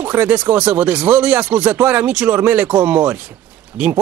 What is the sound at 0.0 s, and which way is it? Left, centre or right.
Speech, right.